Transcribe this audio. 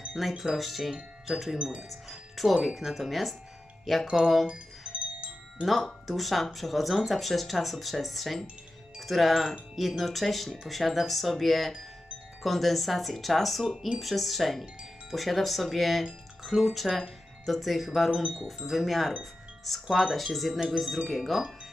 Najprościej rzecz ujmując. Człowiek natomiast jako dusza przechodząca przez czasoprzestrzeń, która jednocześnie posiada w sobie kondensację czasu i przestrzeni, posiada w sobie klucze do tych warunków, wymiarów, składa się z jednego i z drugiego.